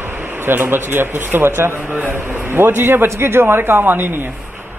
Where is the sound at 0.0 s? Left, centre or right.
Right.